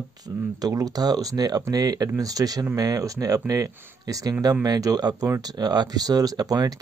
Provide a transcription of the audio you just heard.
तुगलक था, उसने अपने एडमिनिस्ट्रेशन में, उसने अपने इस किंगडम में जो ऑफिसर्स अपॉइंट।